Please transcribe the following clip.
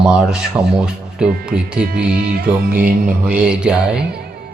আমার সমস্ত পৃথিবী রঙিন হয়ে যায়।